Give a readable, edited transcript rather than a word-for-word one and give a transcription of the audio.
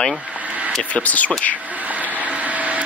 It flips the switch.